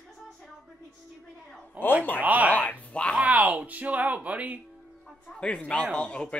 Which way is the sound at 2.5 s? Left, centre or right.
Left.